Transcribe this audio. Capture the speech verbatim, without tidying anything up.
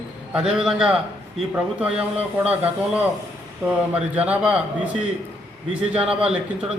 అదేవిధంగా ఈ ప్రభుత్వ హయాంలో కూడా గతంలో ఆ, మరి జనాభా బీసీ బీసీ జనాభా లెక్కించడం.